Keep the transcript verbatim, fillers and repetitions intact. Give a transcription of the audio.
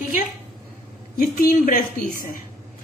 ठीक है, ये तीन ब्रेस्ट पीस हैं।